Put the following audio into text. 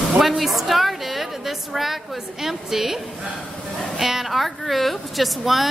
When we started, this rack was empty, and our group, just one